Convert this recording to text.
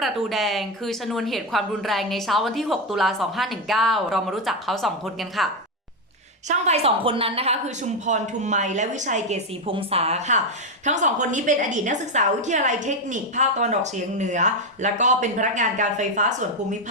ประตูแดงคือชนวนเหตุความรุนแรงในเช้าวันที่ 6 ตุลา 2519 เรามารู้จักเขาสองคนกันค่ะ ช่างไฟสองคนนั้นนะคะ คือชุมพรทุมไมและวิชัยเกษศรีพงษาค่ะ ทั้งสองคนนี้เป็นอดีตนักศึกษาวิทยาลัยเทคนิคภาคตะวันออกเฉียงเหนือ และก็เป็นพนักงานการไฟฟ้าส่วนภูมิภาค